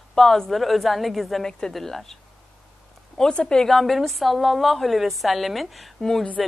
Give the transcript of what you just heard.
Bazıları özenle gizlemektedirler. Oysa Peygamberimiz sallallahu aleyhi ve sellemin mucizeleri